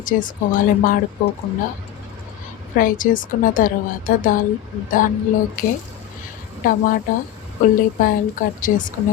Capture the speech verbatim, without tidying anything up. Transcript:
చేసుకోవాలి మాడిపోకుండా. ఫ్రై చేసుకున్న తర్వాత దాని దానిలోకి టమాటా, ఉల్లిపాయలు కట్ చేసుకున్న.